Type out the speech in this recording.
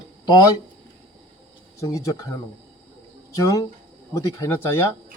Toi chwng ijjot khaina nango. Chwng mwtwi khaina chaya.